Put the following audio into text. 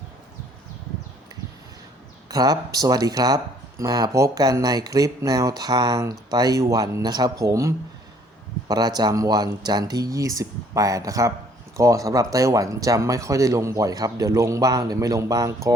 ครับ สวัสดีครับ มาพบกันในคลิปแนวทางไต้หวันนะครับผม ประจำวันจันทร์ที่ 28 นะครับ ก็สำหรับไต้หวันจะไม่ค่อยได้ลงบ่อยครับ เดี๋ยวลงบ้างเดี๋ยวไม่ลงบ้างก็